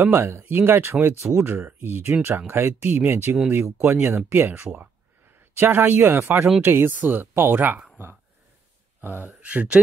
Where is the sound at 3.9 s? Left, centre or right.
Right.